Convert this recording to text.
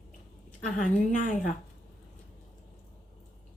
อาหารง่ายๆค่ะ